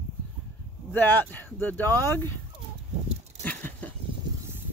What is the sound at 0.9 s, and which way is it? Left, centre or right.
Speech, left.